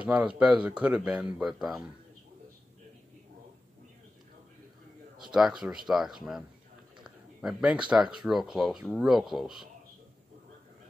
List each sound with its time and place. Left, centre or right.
0.0 s speech: centre
5.3 s speech: centre